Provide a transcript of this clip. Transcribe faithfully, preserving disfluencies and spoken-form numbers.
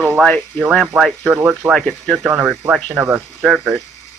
Light, your lamp light sort of looks like it's just on a reflection of a surface.